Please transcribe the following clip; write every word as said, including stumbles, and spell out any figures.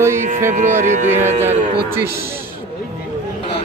ফেব্রুয়ারি দুই হাজার পঁচিশ।